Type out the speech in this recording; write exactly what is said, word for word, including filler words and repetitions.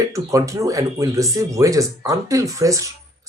To continue and will receive wages until fresh.